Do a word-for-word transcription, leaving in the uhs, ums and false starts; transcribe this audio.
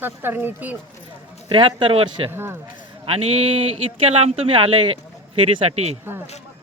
सत्तर आणि तीन. त्र्याहत्तर वर्ष. हां. आणि इतक्या लांब तुम्ही आले फेरीसाठी. हां.